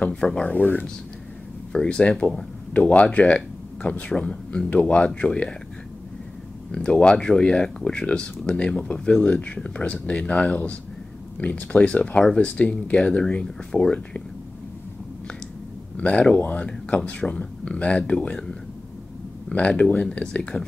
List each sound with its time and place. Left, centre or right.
0.0 s speech: centre
0.6 s speech: left
1.7 s speech: centre
6.7 s speech: centre
16.0 s speech: centre